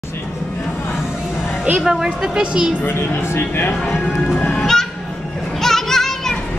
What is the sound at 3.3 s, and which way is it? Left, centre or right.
Speech, left.